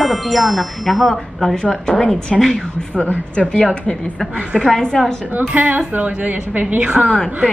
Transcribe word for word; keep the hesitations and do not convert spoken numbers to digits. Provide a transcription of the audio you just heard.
的必要呢？然后老师说，除非你前男友死了，就必要可以离骚，就开玩笑似的。嗯，前男友死了，我觉得也是非必要。嗯，对。